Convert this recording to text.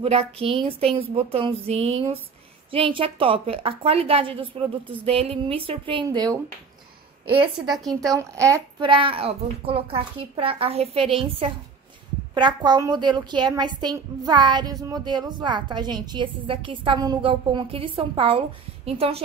Buraquinhos, tem os botãozinhos. Gente, é top. A qualidade dos produtos dele me surpreendeu. Esse daqui, então, é pra... Ó, vou colocar aqui pra a referência pra qual modelo que é, mas tem vários modelos lá, tá, gente? E esses daqui estavam no galpão aqui de São Paulo, então.